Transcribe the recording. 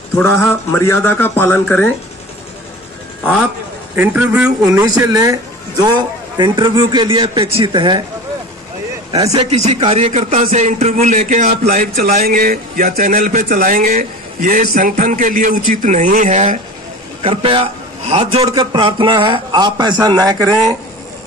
थोड़ा मर्यादा का पालन करें। आप इंटरव्यू उन्हीं से लें जो इंटरव्यू के लिए अपेक्षित है। ऐसे किसी कार्यकर्ता से इंटरव्यू लेके आप लाइव चलाएंगे या चैनल पे चलाएंगे, ये संगठन के लिए उचित नहीं है। कृपया हाथ जोड़कर प्रार्थना है, आप ऐसा न करें।